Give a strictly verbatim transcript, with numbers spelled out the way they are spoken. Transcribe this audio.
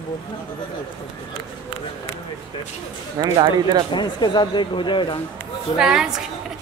Ma'am गाड़ी इधर अपने इसके साथ एक हो जाए डांस। फैंस।